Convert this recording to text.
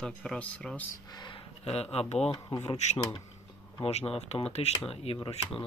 Так, раз, раз. Або вручну. Можна автоматично і вручну.